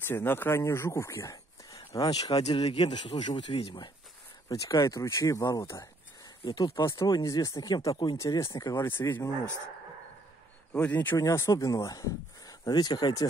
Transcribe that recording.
На окраине Жуковки раньше ходили легенды, что тут живут ведьмы. Протекает ручей, болото. И тут построен неизвестно кем такой интересный, как говорится, ведьмин мост. Вроде ничего не особенного, но видите, какая интересная.